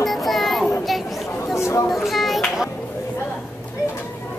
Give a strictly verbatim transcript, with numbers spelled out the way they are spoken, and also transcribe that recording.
The thunder, the sky.